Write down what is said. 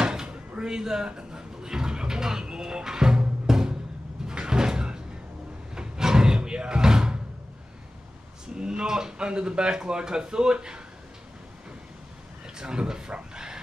For the breather, and I believe we've got one more. There we are. It's not under the back like I thought. It's under the front.